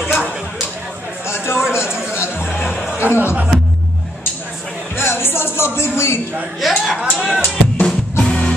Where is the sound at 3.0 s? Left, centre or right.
Right.